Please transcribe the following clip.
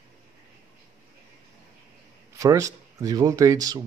First, the voltage